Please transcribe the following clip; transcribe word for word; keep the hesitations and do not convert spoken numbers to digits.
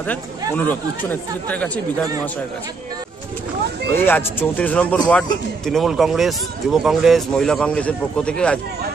আমাদের অনুরোধ উচ্চ নেতৃত্বের কাছে, বিধায়ক মহাশয়ের কাছে। ওই আজ চৌত্রিশ নম্বর ওয়ার্ড তৃণমূল কংগ্রেস, যুব কংগ্রেস, মহিলা কংগ্রেসের পক্ষ থেকে আজ।